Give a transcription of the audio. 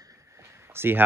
See how